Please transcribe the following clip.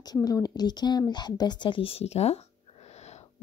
نكملو نقلي كامل حبات تاع les cigares.